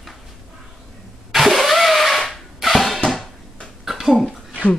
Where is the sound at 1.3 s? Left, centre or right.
Centre.